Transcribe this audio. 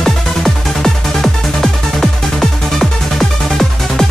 (no speech)